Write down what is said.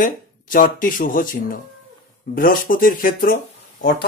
চারটি শুভ চিহ্ন। বৃহস্পতির ক্ষেত্র অর্থাৎ।